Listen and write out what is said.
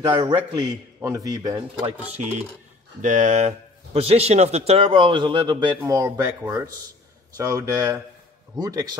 Directly on the V-band, like you see, the position of the turbo is a little bit more backwards. So the hood.